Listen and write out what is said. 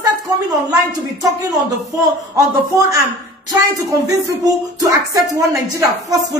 Start coming online to be talking on the phone and trying to convince people to accept one Nigeria forcefully.